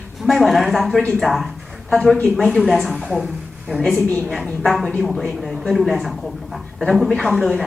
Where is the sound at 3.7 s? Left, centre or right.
Centre.